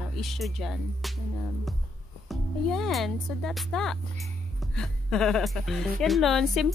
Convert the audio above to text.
Issue dyan. And, ayan. So, that's that. Yan lang.